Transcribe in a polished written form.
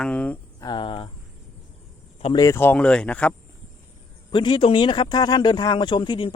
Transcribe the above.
ทำเลทองเลยนะครับ พื้นที่ตรงนี้นะครับ ถ้าท่านเดินทางมาชมที่ดิน